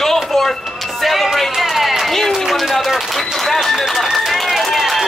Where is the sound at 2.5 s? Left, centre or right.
Centre.